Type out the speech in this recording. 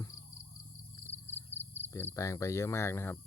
เปลี่ยนแปลงไปเยอะมากนะครับ